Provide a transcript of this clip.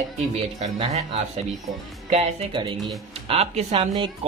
Activate करना है आप सभी को। कैसे करेंगे, आपके सामने एक।